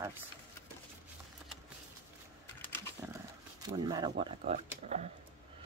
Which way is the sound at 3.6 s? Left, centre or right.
Centre.